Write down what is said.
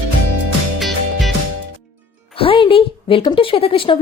Hi అండి, welcome to Shweta Krishna.